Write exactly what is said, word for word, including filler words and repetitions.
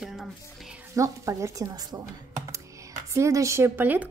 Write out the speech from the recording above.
Но поверьте на слово. Следующая палетка.